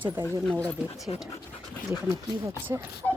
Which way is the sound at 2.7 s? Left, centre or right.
Right.